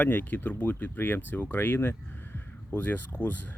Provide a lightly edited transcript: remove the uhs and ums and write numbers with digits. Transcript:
Які турбують підприємців України у зв'язку з